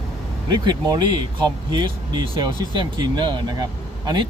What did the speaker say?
Liqui Moly Complete Diesel System Cleaner นะครับ อันนี้